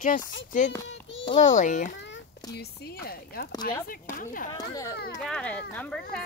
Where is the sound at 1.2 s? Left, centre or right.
Left.